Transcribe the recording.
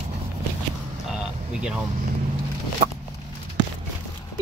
We get home.